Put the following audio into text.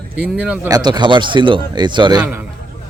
3 দিন অন্তর। এত খাবার ছিল এই চরে? না না না।